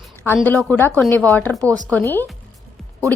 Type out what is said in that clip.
అందులో కూడా కొన్ని వాటర్ పోసుకొని.